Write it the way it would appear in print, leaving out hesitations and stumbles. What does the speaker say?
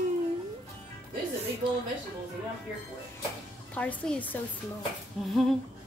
This is a big bowl of vegetables, and I'm here for it. Parsley is so small.